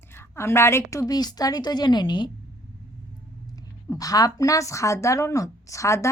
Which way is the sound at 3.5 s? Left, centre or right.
Left.